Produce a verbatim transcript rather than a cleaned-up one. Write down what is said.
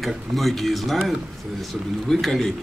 Как многие знают, особенно вы, коллеги,